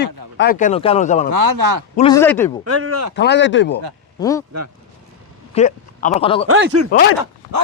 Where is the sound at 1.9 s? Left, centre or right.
Centre.